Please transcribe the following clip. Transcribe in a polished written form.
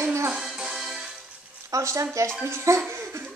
Oh, stimmt, ja, ich bin ja.